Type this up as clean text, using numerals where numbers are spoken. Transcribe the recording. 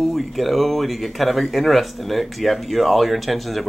You get oh, and you get kind of interested in it because you have all your intentions of